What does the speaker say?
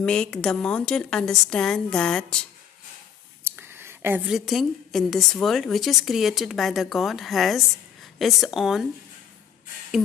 Make the mountain understand that everything in this world which is created by the God has its own.